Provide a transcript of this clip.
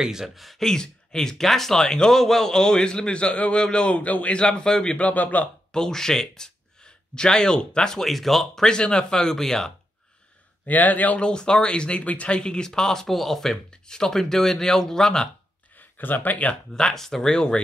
Reason. He's gaslighting. Oh, well, oh, Islam is, oh, well, no, oh, Islamophobia, blah, blah, blah. Bullshit. Jail. That's what he's got. Prisonerphobia. Yeah, the old authorities need to be taking his passport off him. Stop him doing the old runner. Because I bet you that's the real reason.